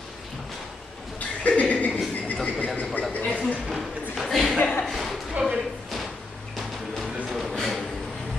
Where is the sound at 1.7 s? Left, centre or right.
Left.